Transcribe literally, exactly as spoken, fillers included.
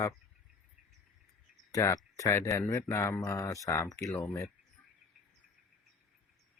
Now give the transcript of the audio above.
จากชายแดนเวียดนามมาสามกิโลเมตร